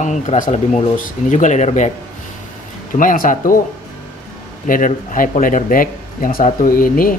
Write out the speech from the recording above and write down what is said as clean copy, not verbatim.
Kerasa lebih mulus. Ini juga leather bag. Cuma yang satu leather hypo leather bag, yang satu ini.